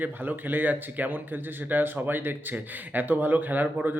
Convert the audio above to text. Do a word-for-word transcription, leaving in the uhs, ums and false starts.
ভালো খেলে যাচ্ছি, কেমন খেলছি সেটা সবাই দেখছে। এত ভালো খেলার পরও।